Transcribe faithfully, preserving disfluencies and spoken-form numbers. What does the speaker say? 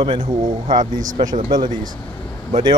Women who have these special abilities, but they